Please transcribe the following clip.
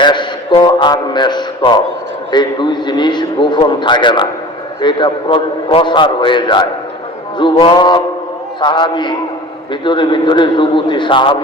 এশক আর মেশক এই দুই জিনিস গোপন থাকে না, এটা প্রচার হয়ে যায়। যুবক সাহাবি ভিতরে ভিতরে যুবতী সাহাবি।